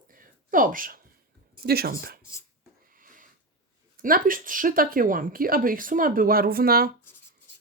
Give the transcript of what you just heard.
Dobrze. Dziesiąte. Napisz trzy takie ułamki, aby ich suma była równa.